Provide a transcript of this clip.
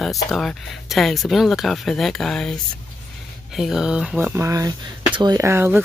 Star tag. So be on the lookout for that, guys. Here you go, what my toy aisle looks.